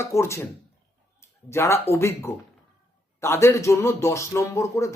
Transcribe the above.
করছেন, যারা অভিজ্ঞ, তাদের জন্য 10 নম্বর করে।